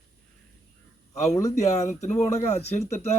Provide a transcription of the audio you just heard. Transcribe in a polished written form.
അവള് ധ്യാനത്തിന് പോണ കാശ് എടുത്തിട്ടാ.